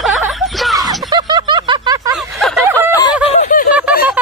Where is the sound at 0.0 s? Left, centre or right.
Centre.